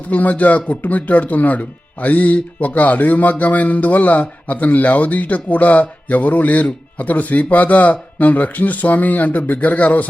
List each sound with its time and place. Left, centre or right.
0.1 s speech: left